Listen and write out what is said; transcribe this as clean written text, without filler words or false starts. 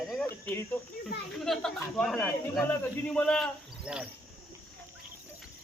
તેરી તો નહીં મળે, કશું નહીં મળે.